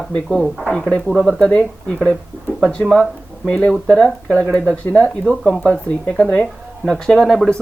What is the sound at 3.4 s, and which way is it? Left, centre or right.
Speech, centre.